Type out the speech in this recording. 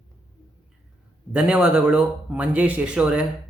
ಧನ್ಯವಾದಗಳು ಮಂಜೇಶ್ ಯಶ್ ಅವರೇ.